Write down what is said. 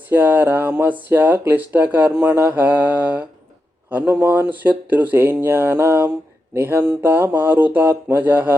రామస్య క్లిష్టకర్మణః. Hanuman శత్రుసైన్యానాం నిహంతా మారుతాత్మజః.